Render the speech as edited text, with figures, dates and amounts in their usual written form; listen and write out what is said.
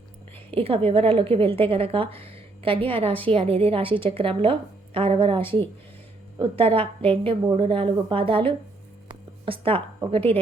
ఇక వివరాల్లోకి వెళ్తే గనక కన్యా రాశి అనేది రాశి చక్రంలో ఆరవ రాశి. ఉత్తర 2, 3, 4 పాదాలు, హస్త 1,